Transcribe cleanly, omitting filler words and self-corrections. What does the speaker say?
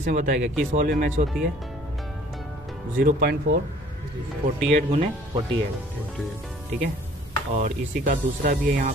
इसमें बताएगा किस हॉल में मैच होती है, 0.4 48 गुने 48, ठीक है। और इसी का दूसरा भी है यहाँ।